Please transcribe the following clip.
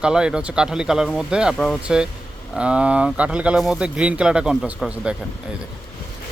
Colour, এটা হচ্ছে কাঠালি কালারের মধ্যে, আপনার হচ্ছে কাঠালি কালারের মধ্যে গ্রিন কালারটা কন্ট্রাস্ট করেছে। দেখেন, এই দেখেন।